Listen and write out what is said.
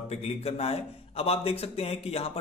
पे क्लिक करना है। अब आप देख सकते हैं कि यहाँ पर।